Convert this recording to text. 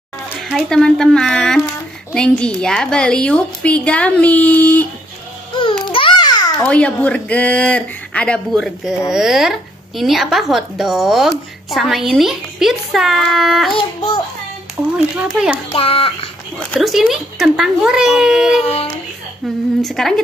Hai teman-teman, Neng Jia beli Yupi Gummy. Enggak. Oh ya, burger. Ada burger. Ini apa, hotdog? Sama ini pizza. Ibu. Oh, itu apa ya? Terus ini kentang goreng. Sekarang kita